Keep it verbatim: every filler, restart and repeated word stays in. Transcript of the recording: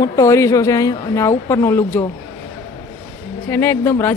મોટો અરીસો છે અહીંયા અને આ ઉપરનો લુક જો છે ને એકદમ.